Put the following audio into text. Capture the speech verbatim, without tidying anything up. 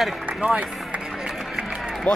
Nice.